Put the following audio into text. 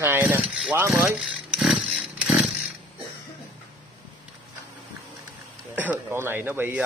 Hai nè, quá mới. Con này nó bị.